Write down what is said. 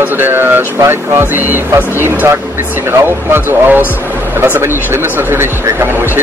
Also der speit quasi fast jeden Tag ein bisschen Rauch mal so aus, was aber nie schlimm ist natürlich, da kann man ruhig.